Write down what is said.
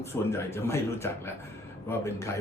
ส่วนใหญ่จะไม่รู้จักแล้วว่าเป็นใคร